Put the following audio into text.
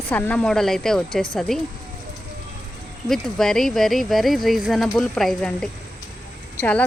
సన్న మోడల్ అయితే వచ్చేస్తుంది with very very very reasonable price అండి. చాలా.